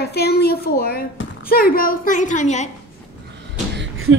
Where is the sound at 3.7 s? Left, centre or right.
Right.